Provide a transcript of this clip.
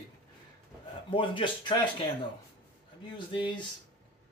More than just a trash can though. I've used these.